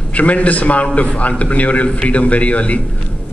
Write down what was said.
Tremendous amount of entrepreneurial freedom very early.